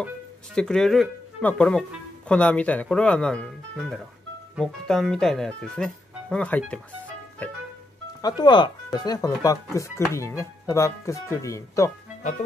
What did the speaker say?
してくれる、まあこれも粉みたいな、これはなんだろう、木炭みたいなやつですね。これが入ってます。はい。あとはですね、このバックスクリーンね。バックスクリーンと、あと